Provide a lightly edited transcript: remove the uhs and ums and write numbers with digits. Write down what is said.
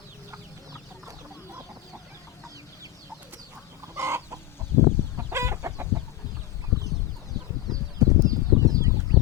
(no speech)